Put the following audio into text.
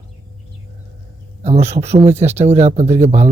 আমরা সবসময় চেষ্টা করি আপনাদেরকে ভালো।